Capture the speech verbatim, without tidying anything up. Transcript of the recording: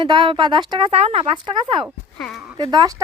দশ টাকা চাও না পাঁচ টাকা চাও? হ্যাঁ। তো দশ।